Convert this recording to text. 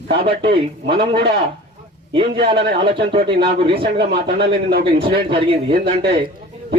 కాబట్టి మనం కూడా ఏం చేయాలనే ఆలోచనతోటి నాకు రీసెంట్ గా మా తండాలో నిన్న ఒక ఇన్సిడెంట్ జరిగింది. ఏంటంటే,